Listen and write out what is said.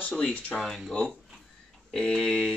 Isosceles triangle is